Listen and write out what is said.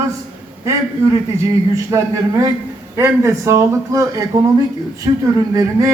Hem üreticiyi güçlendirmek hem de sağlıklı ekonomik süt ürünlerini.